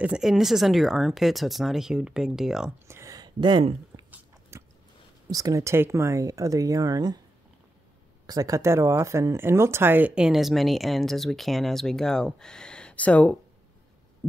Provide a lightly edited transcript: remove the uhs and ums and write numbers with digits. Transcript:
And this is under your armpit, so it's not a huge big deal. Then I'm just going to take my other yarn, because I cut that off, and we'll tie in as many ends as we can as we go. So